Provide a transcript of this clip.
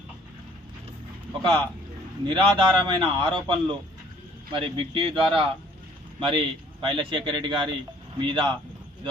ఒక నిరాధారమైన ఆరోపణలు మరి బిగ్ టీవీ ద్వారా మరి పైళ్ల శేఖర్ రెడ్డి గారి మీద.